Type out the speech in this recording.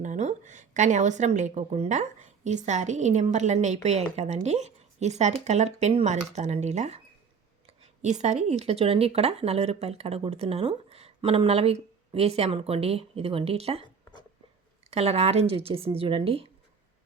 కానీ అవసరం లేకోకుండా ఈసారి ఈ నెంబర్లన్నీ అయిపోయాయి కదండి. ఈసారి కలర్ పెన్ మారుస్తానండి ఇలా. ఈసారి ఇట్లా చూడండి, ఇక్కడ 40 రూపాయలు కాడ కుడుతున్నాను. మనం 40 వేసామనుకోండి, ఇదిగోండి ఇట్లా కలర్ ఆరెంజ్ వచ్చేసింది చూడండి.